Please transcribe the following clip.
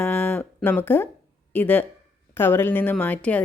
നമുക്ക് ഇത് കവറിൽ നിന്ന് മാറ്റി.